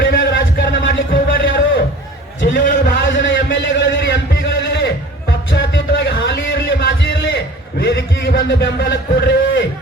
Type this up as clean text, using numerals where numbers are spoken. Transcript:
ಮ್ಯಾಗ ರಾಜಕಾರಣ ಮಾಡ್ಲಿಕ್ಕೆ ಹೋಗ್ಬೇಡ್ರಿ ಯಾರು. ಜಿಲ್ಲೆ ಒಳಗೆ ಬಹಳ ಜನ MLAಗಳಿದಿರಿ, MPಗಳಿದಿರಿ. ಪಕ್ಷಾತೀತವಾಗಿ ಹಾಲಿ ಇರ್ಲಿ, ಮಾಜಿ ಇರ್ಲಿ, ವೇದಿಕೆಗೆ ಬಂದು ಬೆಂಬಲ ಕೊಡ್ರಿ.